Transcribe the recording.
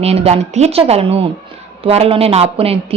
నేను దాన్ని తీర్చగలను, త్వరలోనే నా అప్పు నేను